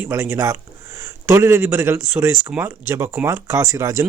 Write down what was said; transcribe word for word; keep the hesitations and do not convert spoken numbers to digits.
வழங்கினார். தொழிலதிபர்கள் சுரேஷ்குமார், ஜெபக்குமார், காசிராஜன்.